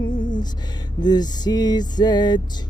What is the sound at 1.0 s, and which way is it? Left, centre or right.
Music, centre.